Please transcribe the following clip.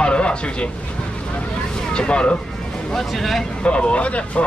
落啊，收钱，100落。我一个。好啊无啊？好。